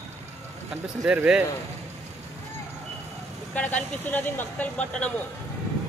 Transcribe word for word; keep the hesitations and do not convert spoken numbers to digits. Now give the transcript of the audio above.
కనిపిస్తుంది. ఇక్కడ కనిపిస్తున్నది మక్తల్ పట్టణము.